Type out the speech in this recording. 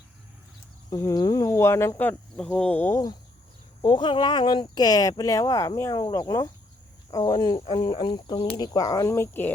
อือหือวัวนั้นก็โห โอ้ข้างล่างมันแก่ไปแล้วอ่ะ ไม่เอาหรอกเนาะ เอาอันตรงนี้ดีกว่าอันไม่แก่